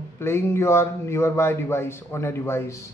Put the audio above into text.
playing your nearby device on a device.